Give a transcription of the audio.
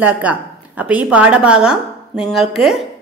മനസ്സിലാക്കാം. അപ്പൊ ഈ പാഠഭാഗം നിങ്ങൾക്ക്